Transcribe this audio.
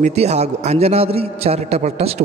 ಸಮಿತಿ ಹಾಗೂ Anjanadri charitable trust.